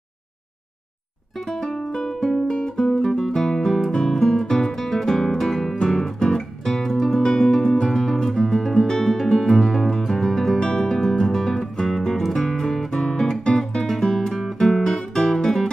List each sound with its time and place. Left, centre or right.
1.5 s music: centre
2.4 s guitar: centre
3.1 s music: centre
6.1 s guitar: centre
7.2 s music: centre
7.9 s guitar: centre
9.0 s music: centre
10.6 s music: left